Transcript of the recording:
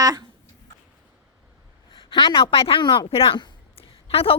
หันออกไปทางนอกพี่น้อง ทางทง